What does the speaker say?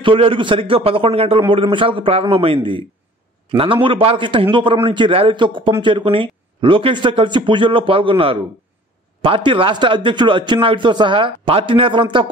తొలి అడుగు సరిగ్గా 11:03 ప్రారంభమైంది. నందమూరి బాలకృష్ణ హిందూపురం నుంచి ర్యాలీతో కుప్పం చేరుకుని లోకేష్తో కలిసి పూజల్లో పాల్గొన్నారు. పార్టీ రాష్ట్ర అధ్యక్షుడు అచ్చెన్నాయుడుతో సహా పార్టీ నేతలంతా.